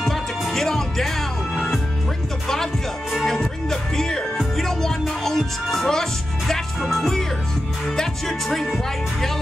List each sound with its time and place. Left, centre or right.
0.0 s music: centre